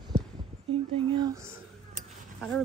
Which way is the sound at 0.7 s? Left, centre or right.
Centre.